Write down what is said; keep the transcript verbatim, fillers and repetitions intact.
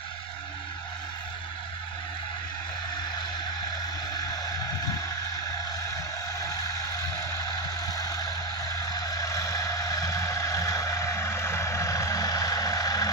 (no speech)